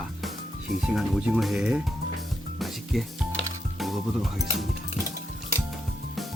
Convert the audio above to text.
싱싱한 오징어회 맛있게 먹어보도록 하겠습니다.